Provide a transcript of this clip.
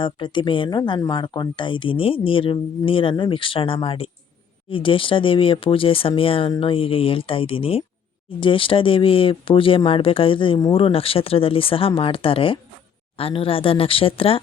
ಪ್ರತಿಮೆಯನ್ನು ನಾನು ಮಾಡ್ಕೊತಾ ಇದ್ದೀನಿ, ನೀರನ್ನು ಮಿಶ್ರಣ ಮಾಡಿ. ಈ ಜ್ಯೇಷ್ಠಾದೇವಿಯ ಪೂಜೆ ಸಮಯವನ್ನು ಈಗ ಹೇಳ್ತಾ ಇದ್ದೀನಿ. ಜ್ಯೇಷ್ಠಾದೇವಿ ಪೂಜೆ ಮಾಡಬೇಕಾಗಿದ್ದು ಈ ಮೂರು ನಕ್ಷತ್ರದಲ್ಲಿ ಸಹ ಮಾಡ್ತಾರೆ. ಅನುರಾಧ ನಕ್ಷತ್ರ.